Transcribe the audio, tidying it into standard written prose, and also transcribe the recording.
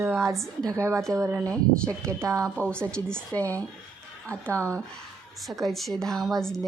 आज ढगाळ वातावरण आहे, शक्यता पावसाची दिसते आहे. आता सकाळचे 10 वाजले.